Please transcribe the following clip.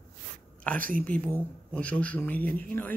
I see people on social media, and you know,